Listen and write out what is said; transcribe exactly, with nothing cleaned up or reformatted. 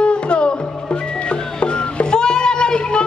Mundo. ¡Fuera la ignorancia!